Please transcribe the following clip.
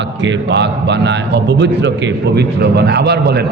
কে পাক বানায়, অপবিত্রকে পবিত্র বানায়। আবার বলেন।